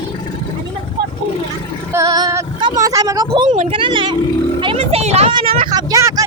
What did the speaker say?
อันนี้มันโคตรพุ่งเลยนะ เออ ก็มอเตอร์ไซค์มันก็พุ่งเหมือนกันนั่นแหละ อันนี้มันสี่ล้ออันนั้นมันขับยากก็